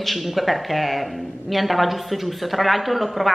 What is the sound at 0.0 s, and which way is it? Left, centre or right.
Speech, centre.